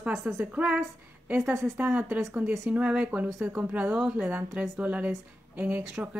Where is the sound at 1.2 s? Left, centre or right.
Right.